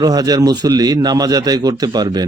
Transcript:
হাজার মুসল্লি নামাজ আদায় করতে পারবেন।